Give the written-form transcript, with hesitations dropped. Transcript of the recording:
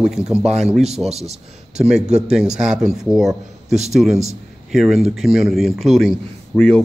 We can combine resources to make good things happen for the students here in the community, including Rio.